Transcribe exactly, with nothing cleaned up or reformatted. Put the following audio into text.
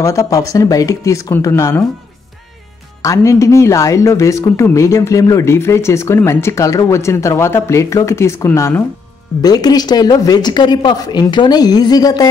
తర్వాత పఫ్స్ని బయటికి తీసుకుంటున్నాను. అన్నింటినీ ఇలా ఆయిల్లో వేసుకుంటూ మీడియం ఫ్లేమ్లో డీప్ ఫ్రై చేసుకొని మంచి కలర్ వచ్చిన తర్వాత ప్లేట్లోకి తీసుకున్నాను. బేకరీ స్టైల్లో veg curry puff ఇంట్లోనే ఈజీగా తయారు.